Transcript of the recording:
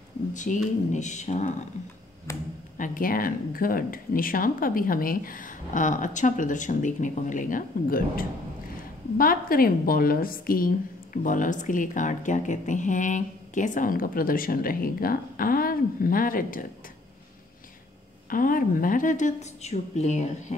जी Neesham, again good. Neesham का भी हमें अच्छा प्रदर्शन देखने को मिलेगा, गुड। बात करें बॉलर्स की, बॉलर्स के लिए कार्ड क्या कहते हैं, कैसा उनका प्रदर्शन रहेगा। Are Meredith जो प्लेयर हैं।